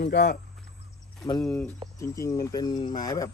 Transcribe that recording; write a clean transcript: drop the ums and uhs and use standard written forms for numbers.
มันก็ มันจริง ๆ มันเป็นไม้แบบ